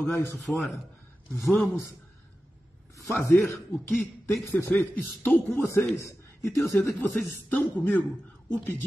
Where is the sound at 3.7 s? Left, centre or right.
Left.